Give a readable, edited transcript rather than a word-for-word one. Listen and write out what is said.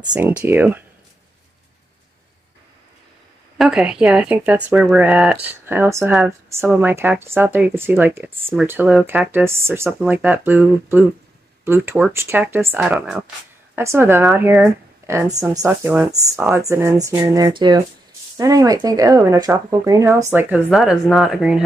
Sing to you. Okay, yeah, I think that's where we're at. I also have some of my cactus out there. You can see, like, it's Myrtillo cactus or something like that. Blue torch cactus. I don't know. I have some of them out here and some succulents, odds and ends here and there too. I know you might think, oh, in a tropical greenhouse, like, because that is not a greenhouse.